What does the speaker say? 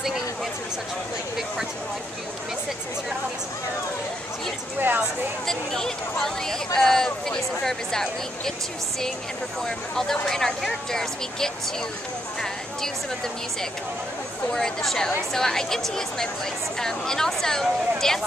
Singing and dancing are such like big parts of your life. Do you miss it since you're in Phineas and Ferb? The neat quality of Phineas and Ferb is that we get to sing and perform. Although we're in our characters, we get to do some of the music for the show. So I get to use my voice, and also dance.